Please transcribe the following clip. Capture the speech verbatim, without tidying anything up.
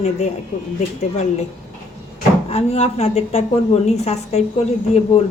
দেখতে পারলে। আমিও আপনাদেরটা করবো নি, সাবস্ক্রাইব করে দিয়ে বলবো।